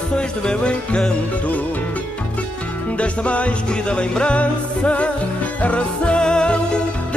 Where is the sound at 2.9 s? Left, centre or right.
Left.